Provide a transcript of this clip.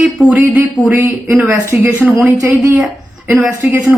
پوری دی پوری انویسٹیگیشن ہونی چاہیدی ہے، انویسٹیگیشن۔